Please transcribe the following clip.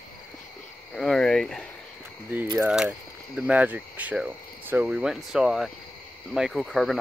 Alright, the magic show. So we went and saw Michael.